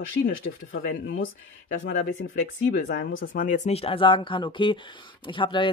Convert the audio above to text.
Verschiedene Stifte verwenden muss, dass man da ein bisschen flexibel sein muss, dass man jetzt nicht sagen kann, okay, ich habe da